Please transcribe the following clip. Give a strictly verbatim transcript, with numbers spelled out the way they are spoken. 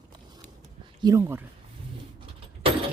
이런 거를.